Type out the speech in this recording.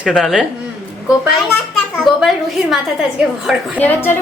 তাহলে গোপাল গোপাল রুহির মাথাতে আজকে ভর করে। এবার চলো।